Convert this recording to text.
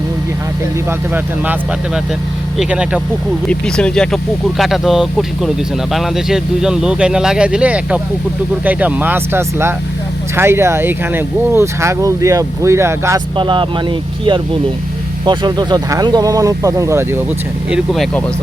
মুরগি হাঁস এগুলি পালতে পারতেন, মাছ পালতে পারতেন। এখানে একটা পুকুর, এই পিছনে যে একটা পুকুর কাটা তো কঠিন কোনো কিছু না। বাংলাদেশের দুজন লোক আইনা লাগাই দিলে একটা পুকুর টুকুর কাইটা মাছ টাছ ছাইরা এখানে গরু ছাগল দিয়া ভইরা গাছপালা, মানে কি আর বলুন, ফসল টসল ধান গম উৎপাদন করা যাবে, বুঝছেন? এরকম এক অবস্থা।